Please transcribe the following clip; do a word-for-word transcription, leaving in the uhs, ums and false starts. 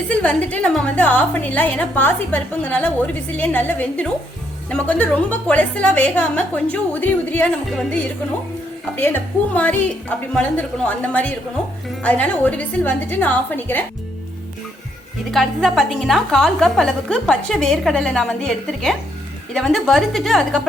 Whistle வந்துட்டு நம்ம வந்து ஆஃப் பண்ணிடலாம். ஏன்னா பாசி பருப்புங்கனால ஒரு விசிலே நல்லா வெந்துடும். நமக்கு வந்து ரொம்ப கொலசலாக வேகாமல் கொஞ்சம் உதிரி உதிரியாக நமக்கு வந்து இருக்கணும். அப்படியே அந்த பூ மாதிரி அப்படி மலர்ந்துருக்கணும், அந்த மாதிரி இருக்கணும். அதனால ஒரு விசில் வந்துட்டு நான் ஆஃப் பண்ணிக்கிறேன். இதுக்கு அடுத்ததாக பார்த்தீங்கன்னா கால் கப் அளவுக்கு பச்சை வேர்க்கடலை நான் வந்து எடுத்திருக்கேன். இதை வந்து வறுத்துட்டு அதுக்கப்புறம்.